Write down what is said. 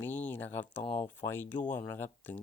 นี่นะครับ ต้องเอาไฟยั่วนะครับ ถึง